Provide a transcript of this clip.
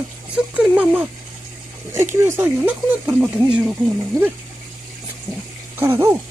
すっかりまあまあ、疫病騒ぎがなくなったらまた26度の上で、その体を。